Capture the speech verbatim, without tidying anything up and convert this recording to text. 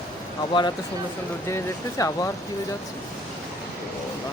আবার এত সুন্দর সুন্দর জিনিস দেখতেছি, আবার ফিরে যাচ্ছি। তো।